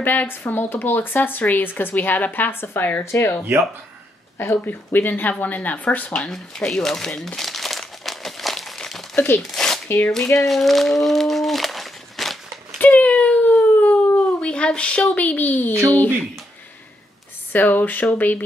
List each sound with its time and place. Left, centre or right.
0.0 s speech: left
3.0 s speech: left
4.6 s speech: left
6.2 s crumpling: centre
9.4 s speech: centre
9.8 s speech: left
10.1 s speech: centre
12.8 s a sound: left
17.5 s speech: left